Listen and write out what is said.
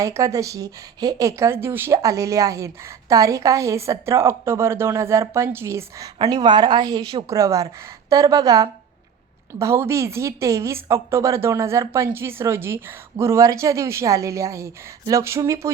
एकादशी हे एकाच दिवशी आलेले आहेत. तारीख आहे 17 ऑक्टोबर 2025 आणि वार आहे शुक्रवार. तर बघा, भाऊबीज ही 23 ऑक्टोबर 2025 रोजी गुरुवारच्या दिवशी आलेली आहे. लक्ष्मीपूजन.